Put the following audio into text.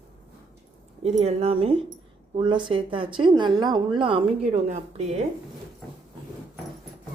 இது எல்லாமே உள்ளே சேர்த்தாச்சு. நல்லா உள்ளே அமுங்கிடுங்க அப்படியே.